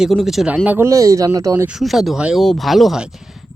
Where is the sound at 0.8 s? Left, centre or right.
Right.